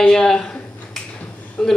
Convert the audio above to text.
I'm gonna